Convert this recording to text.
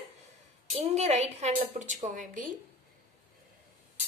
இங்கே right handle பிடிச்சிக்கோங்க இப்படி.